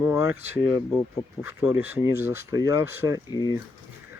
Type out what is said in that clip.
Акція? Бо, повторюся, ніж застоявся і.